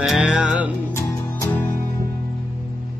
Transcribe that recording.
Man.